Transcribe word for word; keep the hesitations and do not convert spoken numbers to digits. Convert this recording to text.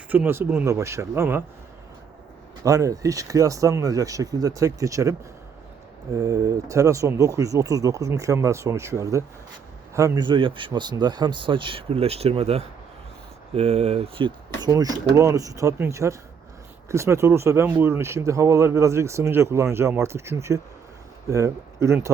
Tutunması bunun da başarılı ama hani hiç kıyaslanmayacak şekilde tek geçerim. E, Teroson dokuz yüz otuz dokuz mükemmel sonuç verdi. Hem yüzey yapışmasında hem saç birleştirmede e, ki sonuç olağanüstü tatminkar. Kısmet olursa ben bu ürünü şimdi havalar birazcık ısınınca kullanacağım artık çünkü e, ürün